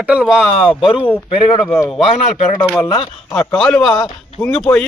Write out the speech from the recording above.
బరువు పెరగడం, వాహనాలు పెరగడం వలన ఆ కాలువ కుంగిపోయి.